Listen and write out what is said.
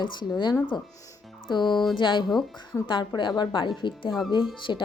ছিল জানো তো। তো যাই হোক, তারপরে আবার বাড়ি ফিরতে হবে সেটা।